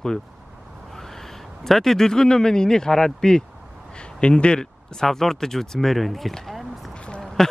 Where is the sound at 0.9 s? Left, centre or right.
Centre.